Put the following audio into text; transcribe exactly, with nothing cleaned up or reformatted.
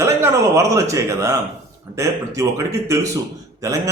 తెలంగాణలో వరదలు వచ్చాయి కదా, అంటే ప్రతి ఒక్కడికి తెలుసు తెలంగాణ.